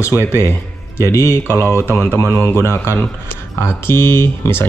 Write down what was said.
WP. Jadi kalau teman-teman menggunakan aki misalnya.